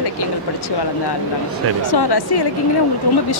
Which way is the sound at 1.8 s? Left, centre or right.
Left.